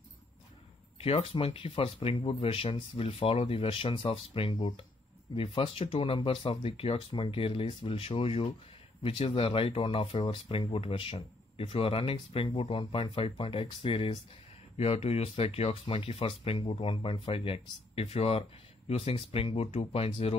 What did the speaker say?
KioskMonkey for Spring Boot versions will follow the versions of Spring Boot. The first two numbers of the KioskMonkey release will show you which is the right one of your Spring Boot version. If you are running Spring Boot 1.5.x series, you have to use the KioskMonkey for Spring Boot 1.5x. If you are using Spring Boot 2.0